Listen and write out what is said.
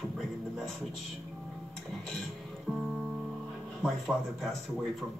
For bringing the message. Thank you. My father passed away from